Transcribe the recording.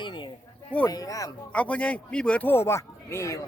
นี่ พูด งาม เอาพ่อใหญ่มีเบอร์โทรบ่ มีอยู่